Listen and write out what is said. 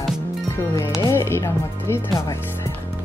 그 외에 이런 것들이 들어가 있어요.